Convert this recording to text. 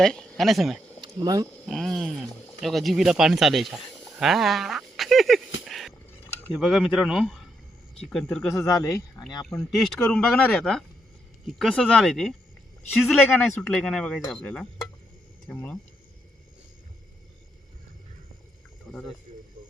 आहे का नाही समय? मग. बघा, जिबीला पाणी चालायच्या. हा, हे बघा मित्रांनो, चिकन तर कसं झालंय आणि आपण टेस्ट करून बघणार आहे आता की कसं झालंय ते, शिजलंय का नाही, सुटलंय का नाही बघायचं आपल्याला. त्यामुळं थोडा रस.